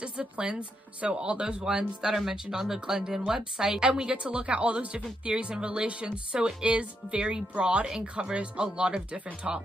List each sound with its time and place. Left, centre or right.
0.0 s speech: right
2.1 s speech: centre; by 9.6 s right